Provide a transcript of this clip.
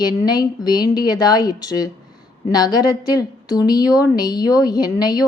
எண்ணெய் வேண்டியதாயிற்று. நகரத்தில் துணியோ நெய்யோ எண்ணெயோ.